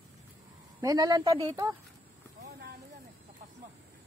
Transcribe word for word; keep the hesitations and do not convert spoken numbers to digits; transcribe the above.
May nalanta dito. Oo, na ano yan eh, napasma.